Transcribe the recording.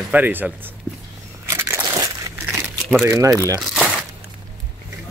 Päriselt. Ma tegin nalja.